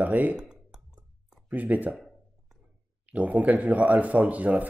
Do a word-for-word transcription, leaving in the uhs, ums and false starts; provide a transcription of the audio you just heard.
Carré plus bêta. Donc on calculera alpha en utilisant la